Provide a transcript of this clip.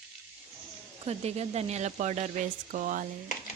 కొద్దిగా ధనియాల పౌడర్ వేసుకోవాలి.